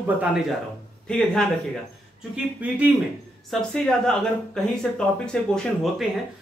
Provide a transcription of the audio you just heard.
बताने जा रहा हूं, ठीक है, ध्यान रखिएगा। क्योंकि पीटी में सबसे ज्यादा अगर कहीं से टॉपिक से क्वेश्चन होते हैं।